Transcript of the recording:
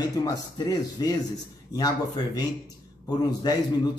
Umas 3 vezes em água fervente por uns 10 minutos.